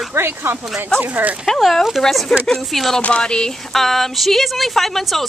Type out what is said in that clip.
Great compliment to her. Hello. The rest of her goofy little body. She is only 5 months old.